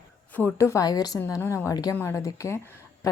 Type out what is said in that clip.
4 to 5 ಇಯರ್ಸಿಂದನೂ ನಾವು ಅಡುಗೆ ಮಾಡೋದಕ್ಕೆ.